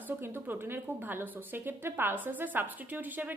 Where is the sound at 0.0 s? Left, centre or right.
Right.